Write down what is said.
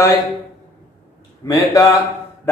Mehta.